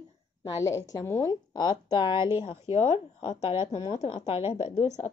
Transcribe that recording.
معلقه ليمون، اقطع عليها خيار، اقطع عليها طماطم، اقطع عليها بقدونس.